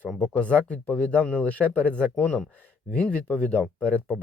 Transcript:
Бо козак відповідав не лише перед законом, він відповідав перед